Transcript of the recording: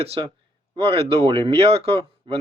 Варить доволі м'яко.